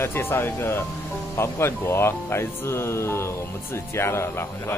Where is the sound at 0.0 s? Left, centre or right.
Left.